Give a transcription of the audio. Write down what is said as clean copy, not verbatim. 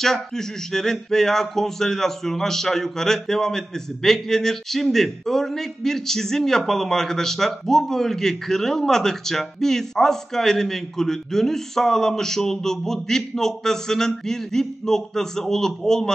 Düşüşlerin veya konsolidasyonun aşağı yukarı devam etmesi beklenir. Şimdi örnek bir çizim yapalım arkadaşlar. Bu bölge kırılmadıkça biz As Gayrimenkul'ün dönüş sağlamış olduğu bu dip noktasının bir dip noktası olup olmadığını